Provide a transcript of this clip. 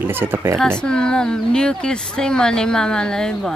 चाहिँ तपाईँहरूलाई? खासमा यो केस चाहिँ मैले मामालाई।